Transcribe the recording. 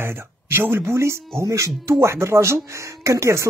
هذا. جاو البوليس هما يشدوا واحد الراجل كان كيغسل.